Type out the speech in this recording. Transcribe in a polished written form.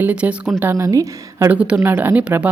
పెళ్లి చేసుకుంటానని అడుగుతున్నాడు అని ప్రభా.